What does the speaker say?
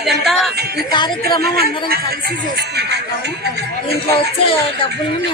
ఈ కార్యక్రమం అందరం కలిసి చేసుకుంటున్నాము. దీంట్లో వచ్చే డబ్బులను.